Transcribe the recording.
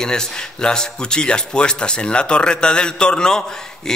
Tienes las cuchillas puestas en la torreta del torno.